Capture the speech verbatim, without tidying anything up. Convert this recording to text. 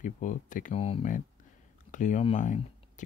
People, take a moment, clear your mind.